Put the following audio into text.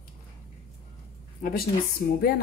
باش نسمو به.